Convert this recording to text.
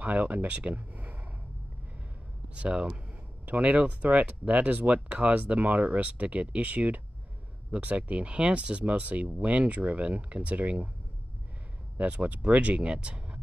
Ohio, and Michigan. So, tornado threat, that is what caused the moderate risk to get issued. Looks like the enhanced is mostly wind driven, considering that's what's bridging it.